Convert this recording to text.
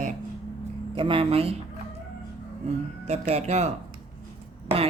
8จะมาไหม แต่8ก็ มา